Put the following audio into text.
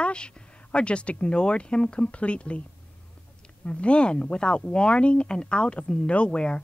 Or just ignored him completely. Then, without warning and out of nowhere,